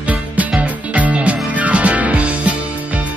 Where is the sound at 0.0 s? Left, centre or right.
Right.